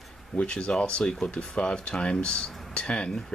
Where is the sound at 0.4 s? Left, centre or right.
Left.